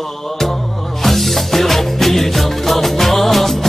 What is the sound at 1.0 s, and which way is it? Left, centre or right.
Music, centre.